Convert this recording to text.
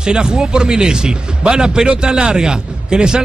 Se la jugó por Milesi. Va la pelota larga que le sale.